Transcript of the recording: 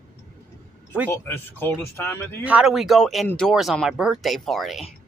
It's the coldest time of the year. How do we go indoors on my birthday party?